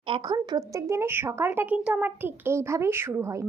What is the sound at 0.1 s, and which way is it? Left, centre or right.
A child's voice, right.